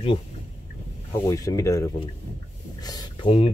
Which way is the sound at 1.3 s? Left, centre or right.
Centre.